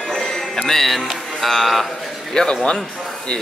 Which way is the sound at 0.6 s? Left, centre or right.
Centre.